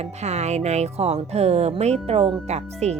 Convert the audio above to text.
ภายในของเธอไม่ตรงกับสิ่ง